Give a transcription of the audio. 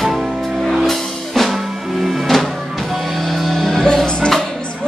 Wednesday is.